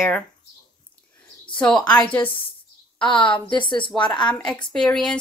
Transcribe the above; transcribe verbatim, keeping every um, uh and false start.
So I just, um, this is what I'm experiencing.